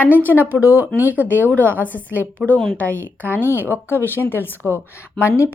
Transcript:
మన్నించినప్పుడు నీకు దేవుడు ఆశీస్సులు ఎప్పుడూ ఉంటాయి. కానీ ఒక్క విషయం తెలుసుకో, మన్నిపు.